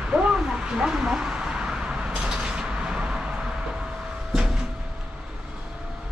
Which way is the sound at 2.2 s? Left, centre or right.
Centre.